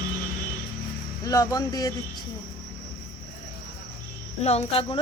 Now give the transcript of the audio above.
লবণ দিয়ে দিচ্ছি, লঙ্কা গুঁড়ো।